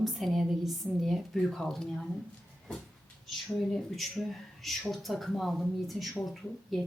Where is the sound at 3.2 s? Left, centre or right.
Centre.